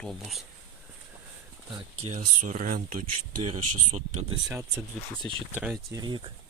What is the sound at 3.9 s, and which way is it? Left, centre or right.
Speech, right.